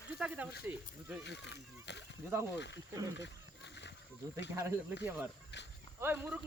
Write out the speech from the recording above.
জুতা কিতা করছি? জুতা কই? জুতা কি হারাইলাম নাকি আবার? ওই মুরুক।